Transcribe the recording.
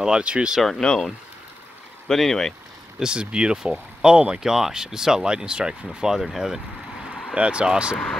A lot of truths aren't known. But anyway, this is beautiful. Oh my gosh, I just saw a lightning strike from the Father in heaven. That's awesome.